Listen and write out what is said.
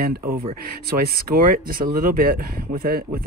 Over. So I score it just a little bit with a